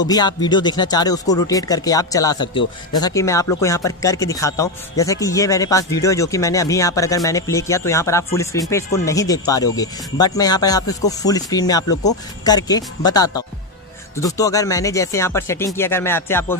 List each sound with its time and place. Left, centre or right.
0.0 s speech: centre